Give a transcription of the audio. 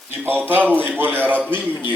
И Полтаву, и более родным мне.